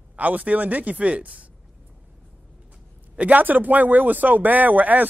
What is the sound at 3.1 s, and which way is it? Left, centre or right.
Speech, right.